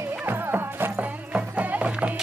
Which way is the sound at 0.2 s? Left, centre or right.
Right.